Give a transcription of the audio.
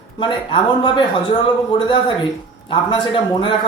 মানে এমনভাবে হযবরল করে দেওয়া থাকে, আপনার সেটা মনে রাখা।